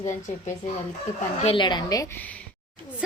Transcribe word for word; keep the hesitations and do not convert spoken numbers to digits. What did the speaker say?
అని చెప్పేసి హెల్త్కి పనికి వెళ్ళాడండి.